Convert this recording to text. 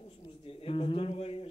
U zdi. Je betonový.